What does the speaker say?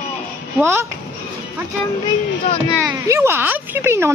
What? I've done beans on there. You have? You've been on.